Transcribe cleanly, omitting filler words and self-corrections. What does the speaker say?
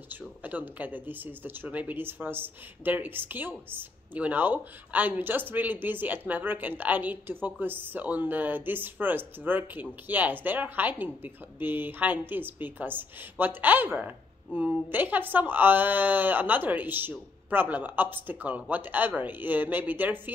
True. I don't get that this is the truth. Maybe this was their excuse. You know, I'm just really busy at my work and I need to focus on this first working. Yes, they are hiding behind this because whatever, they have some another issue, problem, obstacle, whatever. Maybe their